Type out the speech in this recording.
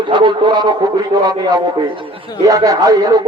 ছাগল চোরানো খুকরি চোরানো বটে। ইয়াকে হাই হ্যালো।